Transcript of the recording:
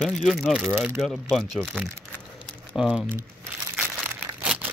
Send you another. I've got a bunch of them.